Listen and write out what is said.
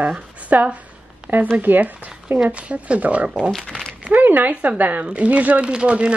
stuff as a gift. I think that's adorable. It's very nice of them. Usually people do